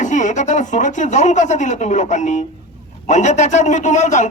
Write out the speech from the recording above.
अशी आहे का त्याला सुरक्षित जाऊन कसं दिलं तुम्ही लोकांनी? म्हणजे त्याच्यात मी तुम्हाला सांगतो.